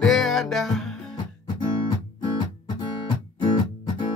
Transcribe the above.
Day I die.